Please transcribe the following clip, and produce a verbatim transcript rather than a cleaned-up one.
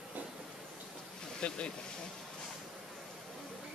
ទឹកអី?